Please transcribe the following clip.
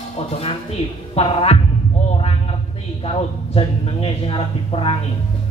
Aja nganti perang ora ngerti karo jenenge sing arep diperangi.